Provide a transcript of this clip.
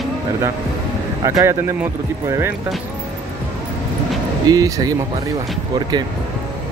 ¿verdad? Acá ya tenemos otro tipo de ventas y seguimos para arriba porque